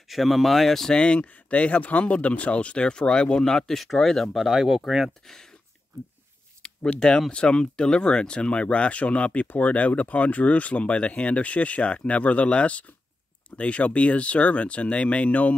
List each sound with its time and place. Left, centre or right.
0.1 s speech: centre
5.2 s speech: centre
6.6 s a sound: centre
7.0 s speech: centre